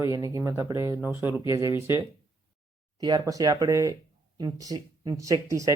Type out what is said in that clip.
એની કિંમત આપણે 900 રૂપિયા જેવી છે. ત્યાર પછી આપણે ઇન્સેક્ટિસાઇડ.